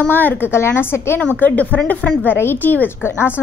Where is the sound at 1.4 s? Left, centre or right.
Centre.